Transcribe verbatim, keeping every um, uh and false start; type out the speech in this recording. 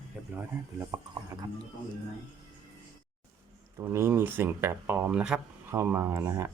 เรียบร้อยนะเดี๋ยวเราประกอบนะครับ ตัวนี้มีสิ่งแปลกปลอมนะครับ เข้ามานะฮะ